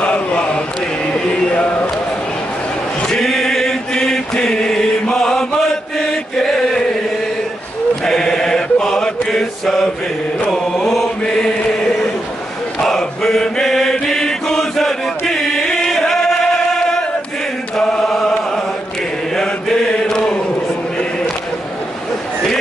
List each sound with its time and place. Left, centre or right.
0.0 s a sound: left
3.0 s chant: centre
5.1 s mantra: centre
5.9 s chant: centre
8.0 s chant: centre
12.8 s chant: centre
17.7 s chant: centre
18.0 s chant: centre
19.9 s chant: left